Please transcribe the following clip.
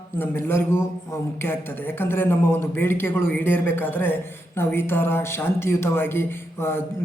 ನಮ್ಮೆಲ್ಲರಿಗೂ ಮುಖ್ಯ ಆಗ್ತದೆ. ಯಾಕಂದರೆ ನಮ್ಮ ಒಂದು ಬೇಡಿಕೆಗಳು ಈಡೇರಬೇಕಾದ್ರೆ ನಾವು ಈ ಥರ ಶಾಂತಿಯುತವಾಗಿ.